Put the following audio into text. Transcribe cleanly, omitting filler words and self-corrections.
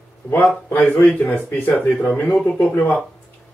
Ватт, производительность 50 литров в минуту топлива.